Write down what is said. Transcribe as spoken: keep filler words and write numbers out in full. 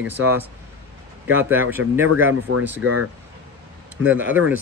A sauce. Got that, which I've never gotten before in a cigar. And then the other one is